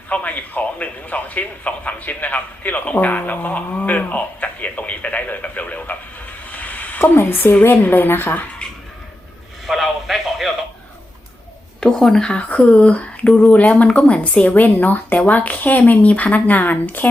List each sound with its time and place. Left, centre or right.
0.1 s speech: left
7.0 s speech: left
9.6 s radio: centre
11.8 s speech: centre
12.4 s speech: left
14.5 s speech: left